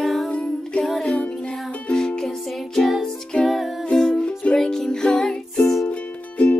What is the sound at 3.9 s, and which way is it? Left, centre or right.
Music, centre.